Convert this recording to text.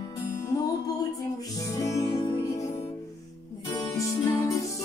Но будем живы, вечно.